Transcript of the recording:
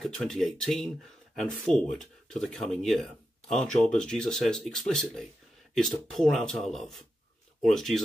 At 2018 and forward to the coming year. Our job, as Jesus says explicitly, is to pour out our love, or as Jesus